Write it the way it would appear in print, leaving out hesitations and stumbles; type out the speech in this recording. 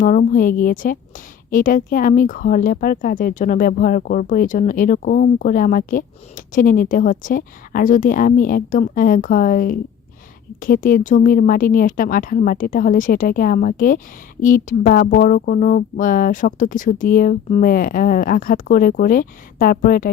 নরম হয়ে গিয়েছে। এটাকে আমি ঘর লেপার কাজের জন্য ব্যবহার করব, এই জন্য এরকম করে আমাকে ছেনে নিতে হচ্ছে। আর যদি আমি একদম খেতে জমির মাটি নিয়ে আসতাম, আঠাল মাটি, তাহলে সেটাকে আমাকে ইট বা বড় কোনো শক্ত কিছু দিয়ে আঘাত করে করে তারপর এটা।